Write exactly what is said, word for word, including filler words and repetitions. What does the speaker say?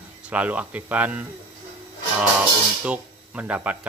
Selalu aktifkan uh, untuk mendapatkan.